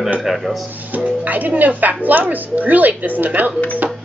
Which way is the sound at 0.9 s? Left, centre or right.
Right.